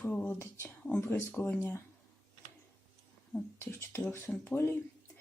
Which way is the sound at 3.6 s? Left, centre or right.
Left.